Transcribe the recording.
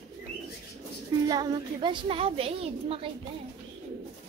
لا ما كيبانش مع بعيد، ما غيبانش.